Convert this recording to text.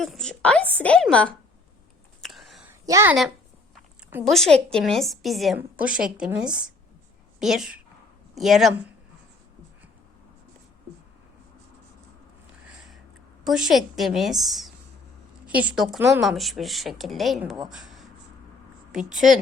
Aynısı değil mi? Yani bu şeklimiz bizim, bu şeklimiz bir yarım. Bu şeklimiz hiç dokunulmamış bir şekil değil mi bu? Bütün.